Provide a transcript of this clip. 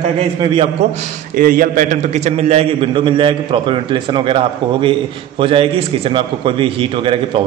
गया। इसमें भी आपको यल पैटर्न पर किचन मिल जाएगी, विंडो मिल जाएगी, प्रॉपर वेंटिलेशन वगैरह आपको हो जाएगी। इस किचन में आपको कोई भी हीट वगैरह की प्रॉब्लम।